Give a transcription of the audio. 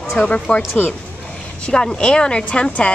October 14th. She got an A on her TempTest.